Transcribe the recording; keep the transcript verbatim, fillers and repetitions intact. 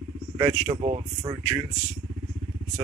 Vegetable and fruit juice. So.